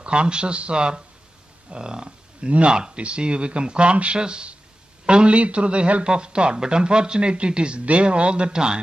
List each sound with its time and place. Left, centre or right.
0.0 s speech: right
1.7 s a sound: right
2.0 s speech: right
2.7 s a sound: right
3.0 s a man's voice: right
6.0 s speech: right